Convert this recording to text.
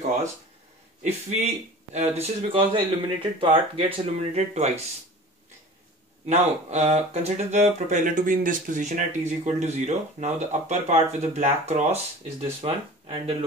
Because if we this is because the illuminated part gets illuminated twice. Now consider the propeller to be in this position at t is equal to 0. Now the upper part with the black cross is this one, and the